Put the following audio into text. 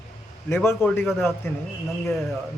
Labour ಕೋರ್ಟಿಗಾದರೂ ಹಾಕ್ತೀನಿ. ನನಗೆ.